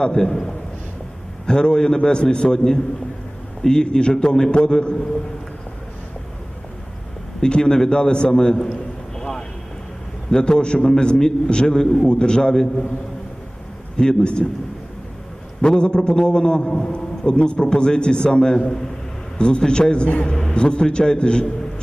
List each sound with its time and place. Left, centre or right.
0.0 s a man's voice: centre
7.4 s a man's voice: centre
9.1 s vehicle: centre
10.3 s a man's voice: left
13.9 s a man's voice: left
15.6 s a man's voice: left
20.5 s a man's voice: left